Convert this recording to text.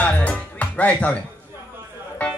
Right away.